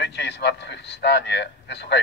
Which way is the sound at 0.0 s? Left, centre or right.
Left.